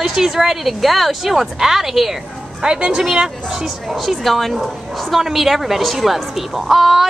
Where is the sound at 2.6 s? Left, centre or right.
Right.